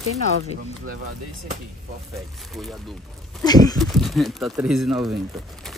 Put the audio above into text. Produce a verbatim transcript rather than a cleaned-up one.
e nove. Vamos levar desse aqui, Perfect, foi adubo. Tá três e noventa.